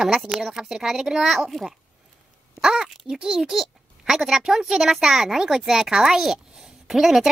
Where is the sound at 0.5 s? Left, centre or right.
Centre.